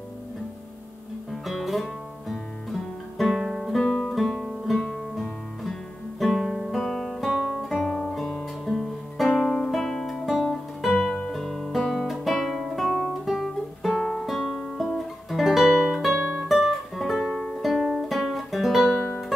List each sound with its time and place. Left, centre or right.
1.3 s guitar: centre
3.8 s music: centre
4.1 s guitar: centre
7.2 s guitar: centre
7.6 s guitar: centre
8.7 s music: centre
11.2 s guitar: centre
15.8 s music: centre